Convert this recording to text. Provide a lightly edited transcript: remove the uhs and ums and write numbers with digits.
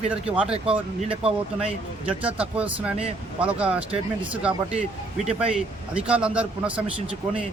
ఫీడర్కి water ఎక్కువ, నీళ్ళు ఎక్కువ పోతున్నాయి, జడ్చర్ల తక్కువ వస్తున్నాయని వాళ్ళు ఒక స్టేట్మెంట్ ఇస్తారు. కాబట్టి వీటిపై అధికారులందరూ పునఃసమీక్షించుకొని.